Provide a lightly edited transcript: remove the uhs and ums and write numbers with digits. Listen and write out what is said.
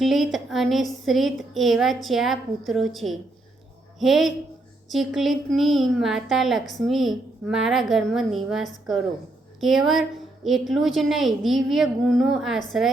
ક્લિત અને શ્રિત એવા ચાર પુત્રો છે. હે ચિકલિતની માતા લક્ષ્મી, મારા ઘરમાં નિવાસ કરો. કેવળ એટલું જ નહીં, દિવ્ય ગુણો આશ્રય.